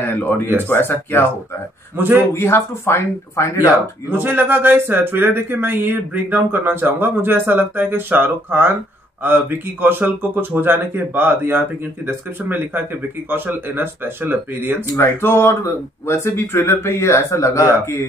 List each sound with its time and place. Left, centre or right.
0.0 s speech: left
2.0 s speech: right
2.3 s speech: left
3.6 s speech: right
15.0 s speech: left